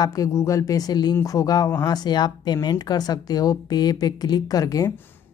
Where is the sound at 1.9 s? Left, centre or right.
Left.